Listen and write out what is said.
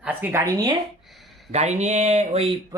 আজকে গাড়ি নিয়ে ওই।